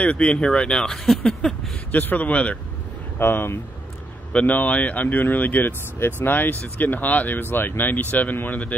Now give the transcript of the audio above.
With being here right now, just for the weather. But no, I'm doing really good. It's nice. It's getting hot. It was like 97 one of the